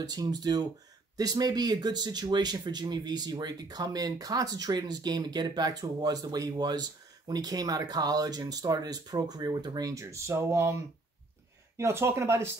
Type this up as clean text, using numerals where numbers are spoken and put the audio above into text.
Teams do. This may be a good situation for Jimmy Vesey where he could come in, concentrate on his game, and get it back to it was the way he was when he came out of college and started his pro career with the Rangers. So, you know, talking about his